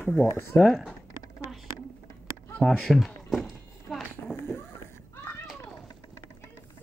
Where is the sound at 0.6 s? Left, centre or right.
Centre.